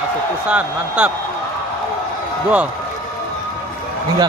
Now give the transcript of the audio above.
Masuk pisan, mantap. Gol. Hingga.